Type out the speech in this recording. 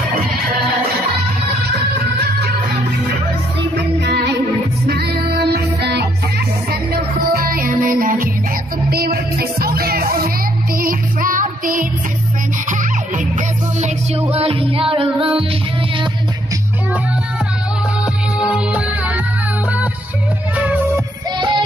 Go to sleep at night with a smile on my face, 'cause I know who I am and I can't ever be replaced. So go ahead, be proud, be different. Hey, that's what makes you one out of a million. Whoa, mama, she said.